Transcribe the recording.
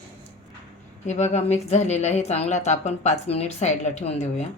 हे बघा, मिक्स झालेलं आहे चांगलं. आता आपण 5 मिनिट साईडला ठेवून देऊया.